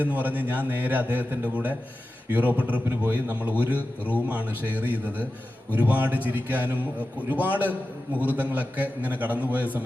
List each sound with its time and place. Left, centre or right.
0.0 s a man's voice: right